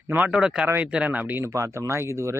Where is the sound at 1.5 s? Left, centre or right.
Right.